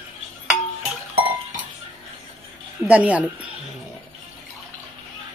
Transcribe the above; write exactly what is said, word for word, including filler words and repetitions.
ధనియాలు.